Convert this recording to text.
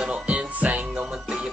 Little insane going through your.